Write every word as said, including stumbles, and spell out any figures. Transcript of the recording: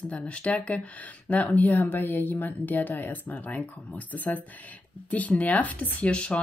In deiner Stärke. Na, und hier haben wir hier jemanden, der da erstmal reinkommen muss. Das heißt, dich nervt es hier schon.